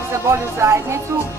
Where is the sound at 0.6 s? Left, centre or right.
Right.